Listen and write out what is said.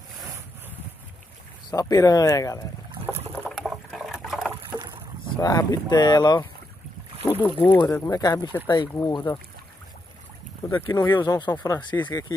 Só piranha, galera. Só a bitela, ó. Tudo gorda. Como é que a bicha tá aí gorda, ó. Tudo aqui no Riozão São Francisco aqui.